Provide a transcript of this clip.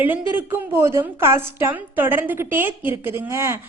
எழுந்திருக்கும் போதும் கஷ்டம் தொடர்ந்துகிட்டே இருக்குதுங்க.